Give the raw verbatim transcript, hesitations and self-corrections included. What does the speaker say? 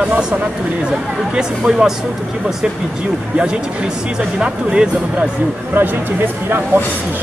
Nossa natureza, porque esse foi o assunto que você pediu e a gente precisa de natureza no Brasil, pra gente respirar oxigênio.